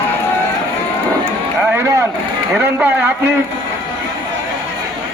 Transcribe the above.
হ্যাঁ, হিরণ, হিরণ ভাই আপনি।